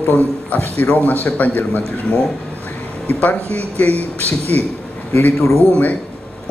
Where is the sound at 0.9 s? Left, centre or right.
Left.